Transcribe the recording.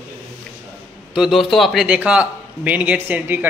तो दोस्तों आपने देखा मेन गेट से एंट्री।